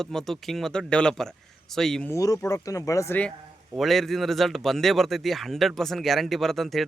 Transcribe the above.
ಮತ್ತು ಕಿಂಗ್ ಮತ್ತು developer. So ಈ ಮೂರು ಪ್ರಾಡಕ್ಟನ್ನು ಬಳಸ್ರಿ, ಒಳ್ಳೆ ರೀತಿಯಿಂದ ರಿಸಲ್ಟ್ ಬಂದೇ ಬರ್ತೈತಿ, 100% ಗ್ಯಾರಂಟಿ ಬರುತ್ತೆ ಅಂತ.